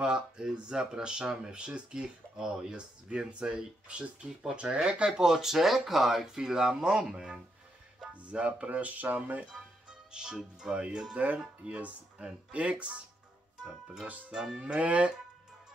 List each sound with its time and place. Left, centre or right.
0.0 s speech: right
9.5 s speech: right
13.6 s speech: centre